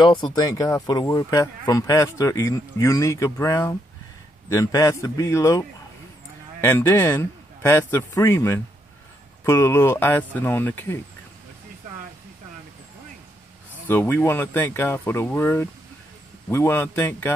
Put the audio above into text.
Also thank God for the word from Pastor Unika Brown, then Pastor Belo, and then Pastor Freeman put a little icing on the cake. So we want to thank God for the word. We want to thank God.